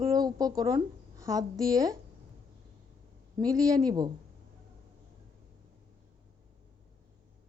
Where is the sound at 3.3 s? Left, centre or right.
Centre.